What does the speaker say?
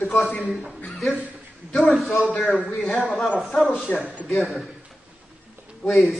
Because in this doing so, there we have a lot of fellowship together. We